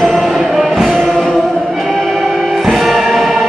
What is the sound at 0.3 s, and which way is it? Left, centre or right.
Music, centre.